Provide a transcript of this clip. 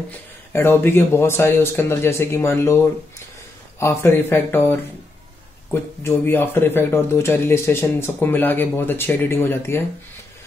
Adobe के बहुत सारे उसके अंदर, जैसे कि मान लो आफ्टर इफेक्ट और कुछ जो भी आफ्टर इफेक्ट और दो चार इलस्ट्रेशन सबको मिला के बहुत अच्छी एडिटिंग हो जाती है।